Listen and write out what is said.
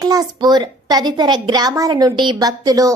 క్లాస్పూర్ తదితర గ్రామాల నుండి భక్తులు